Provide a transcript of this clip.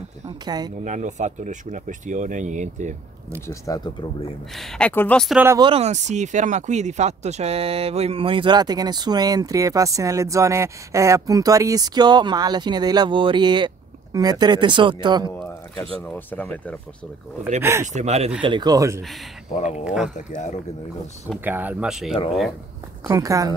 Ok. Non hanno fatto nessuna questione, niente. Non c'è stato problema. Ecco, il vostro lavoro non si ferma qui di fatto, cioè voi monitorate che nessuno entri e passi nelle zone appunto a rischio, ma alla fine dei lavori metterete sotto. Torniamo a casa nostra a mettere a posto le cose. Dovremmo sistemare tutte le cose. Un po' alla volta, chiaro che noi non... Con calma sempre. Però, con calma.